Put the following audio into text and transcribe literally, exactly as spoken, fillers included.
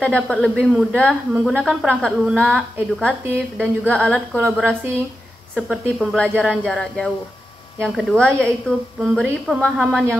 Dapat lebih mudah menggunakan perangkat lunak, edukatif, dan juga alat kolaborasi seperti pembelajaran jarak jauh. Yang kedua yaitu memberi pemahaman yang